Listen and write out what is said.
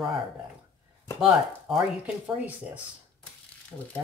Dryer dough. But, or you can freeze this. Here we go.